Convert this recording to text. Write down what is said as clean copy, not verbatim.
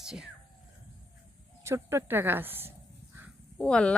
ছোট্ট একটা গাছ। ও আল্লাহ।